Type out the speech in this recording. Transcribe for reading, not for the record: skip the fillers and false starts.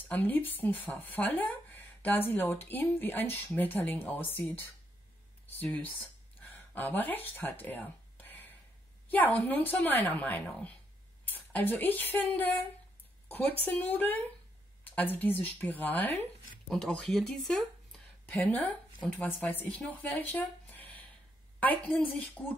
Am liebsten Farfalle, da sie laut ihm wie ein Schmetterling aussieht. Süß. Aber recht hat er. Ja, und nun zu meiner Meinung. Also ich finde kurze Nudeln, also diese Spiralen und auch hier diese Penne und was weiß ich noch welche, eignen sich gut.